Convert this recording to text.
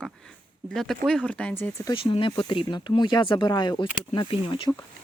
Для такої гортензії це точно не потрібно, тому я забираю ось тут на піньочок.